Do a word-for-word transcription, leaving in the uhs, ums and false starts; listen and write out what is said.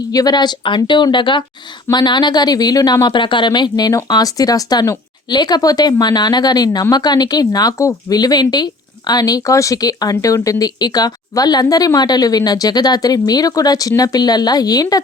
యువరాజ్ అంటూ ఉండగా, మా నాన్నగారి వీలునామా ప్రకారమే నేను ఆస్తి రాస్తాను, లేకపోతే మా నాన్నగారి నమ్మకానికి నాకు విలువేంటి అని కౌశికి అంటూ ఉంటుంది. ఇక వాళ్ళందరి మాటలు విన్న జగదాత్రి, మీరు కూడా చిన్నపిల్లల్లా ఏంట?